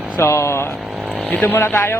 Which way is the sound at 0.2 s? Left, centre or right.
Left.